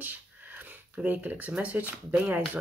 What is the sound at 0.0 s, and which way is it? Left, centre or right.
Speech, right.